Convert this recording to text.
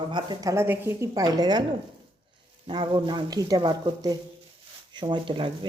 ভাতের থালা দেখিয়ে কি পাইলে গেল? না গো না, ঘিটা বার করতে সময় তো লাগবে।